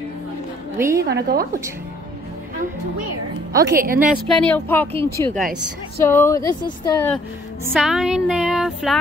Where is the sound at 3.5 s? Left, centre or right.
Right.